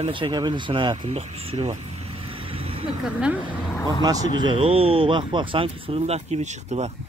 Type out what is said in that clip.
Çekebilirsin hayatım. Bak bir sürü var. Bakalım. Bak nasıl güzel. Oo bak bak, sanki fırıldak gibi çıktı bak.